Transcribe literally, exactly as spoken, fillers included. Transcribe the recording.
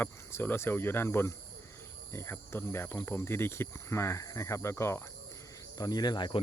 โซลาร์เซลล์อยู่ด้านบน นี่ครับต้นแบบของผมที่ได้คิดมานะครับ แล้วก็ ตอนนี้หลายๆคน